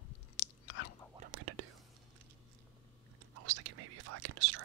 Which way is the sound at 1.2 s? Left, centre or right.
Right.